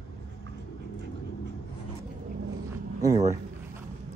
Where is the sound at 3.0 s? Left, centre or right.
Centre.